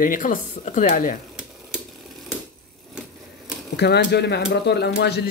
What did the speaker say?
يعني خلص اقضي عليها. وكمان جولة مع امبراطور الأمواج.